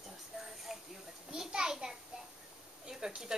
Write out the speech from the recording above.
2体だって。ゆか聞いた。